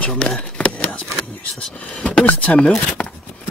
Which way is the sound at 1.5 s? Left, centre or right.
Left.